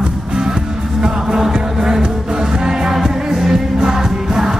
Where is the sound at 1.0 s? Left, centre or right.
Centre.